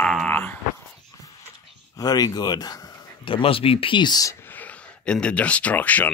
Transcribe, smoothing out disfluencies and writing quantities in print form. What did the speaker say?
Very good. There must be peace in the destruction.